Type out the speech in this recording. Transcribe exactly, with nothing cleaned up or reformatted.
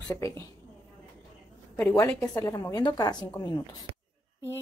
Se pegue. Pero igual hay que estarle removiendo cada cinco minutos. Bien.